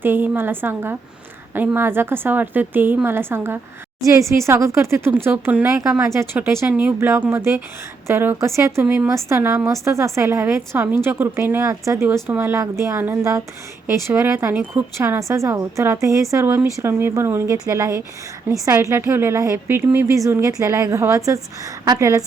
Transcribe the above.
तेही मला सांगा आणि माझा कसा वाटतो तेही मला सांगा. जयश्री स्वागत करते तुमचं पुन्हा एका माझ्या छोट्याशा न्यू ब्लॉगमध्ये. तर कसे तुम्ही? मस्त ना? मस्तच असायला हवेत. स्वामींच्या कृपेने आजचा दिवस तुम्हाला अगदी आनंदात, ऐश्वर्यात आणि खूप छान असा जावो. तर आता हे सर्व मिश्रण मी बनवून घेतलेलं आहे आणि साईडला ठेवलेलं आहे. पीठ मी भिजवून घेतलेलं आहे. गव्हाचंच आपल्याला.